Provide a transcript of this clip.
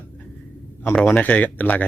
আমরা অনেকে লাগাই।